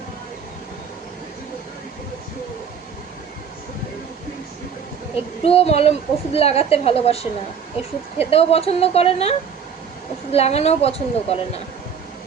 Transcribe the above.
একটুও মলম ওষুধ লাগাতে ভালোবাসে না, ওষুধ খেতেও পছন্দ করে না, ওষুধ লাগানোও পছন্দ করে না।